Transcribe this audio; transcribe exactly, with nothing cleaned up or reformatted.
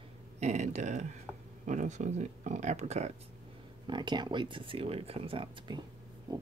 And uh, what else was it? Oh, apricots. I can't wait to see what it comes out to be.